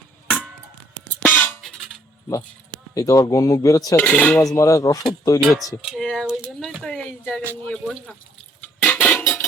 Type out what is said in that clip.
বাহ, এই তো আবার গনমুখ বেরোচ্ছে আর চিংড়ি মাছ মারার রসদ তৈরি হচ্ছে। হ্যাঁ, ওই জন্যই তো এই জায়গায় নিয়ে বসলাম।